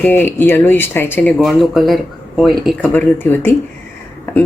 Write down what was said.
કે યલોઈશ થાય છે અને ગોળનો કલર હોય એ ખબર નથી હોતી.